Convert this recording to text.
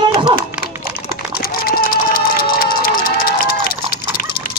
いいたします。